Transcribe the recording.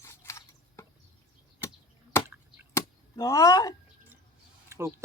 โอ้ย ลูก